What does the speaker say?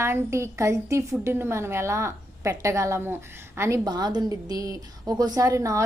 ఇలాంటి కల్తీ ఫుడ్ని మనం ఎలా పెట్టగలము అని బాధ ఉండిద్ది. ఒక్కోసారి.